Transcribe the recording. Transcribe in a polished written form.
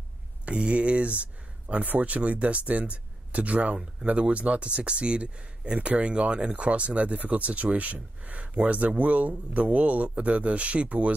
He is unfortunately destined to drown. In other words, not to succeed in carrying on and crossing that difficult situation. Whereas the sheep who was